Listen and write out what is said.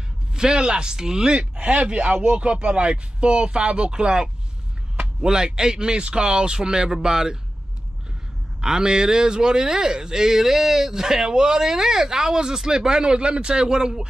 Fell asleep heavy. I woke up at like 4 or 5 o'clock with like 8 missed calls from everybody. I mean, it is what it is. It is what it is. I was asleep. But anyways, let me tell you what.